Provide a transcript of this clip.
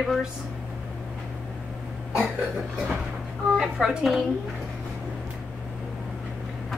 Fibers and protein.